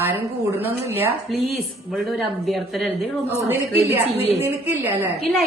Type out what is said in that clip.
ആരും കൂടണമൊന്നുമില്ല. പ്ലീസ്, ഇവളുടെ ഒരു അഭ്യർത്ഥന, നിനക്കില്ല, നിനക്കില്ല അല്ലേ? ഇല്ല.